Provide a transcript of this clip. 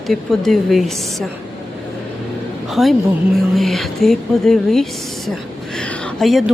Ти подивися. Хай Бог милує, ти подивися. А я думаю,